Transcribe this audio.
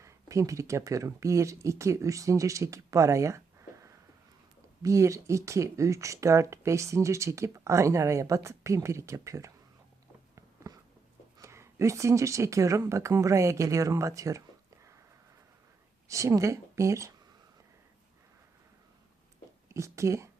Pimpirik yapıyorum. 1 2 3 zincir çekip bu araya 1 2 3 4 5 zincir çekip aynı araya batıp pimpirik yapıyorum. 3 zincir çekiyorum. Bakın buraya geliyorum, batıyorum. Şimdi 1 2.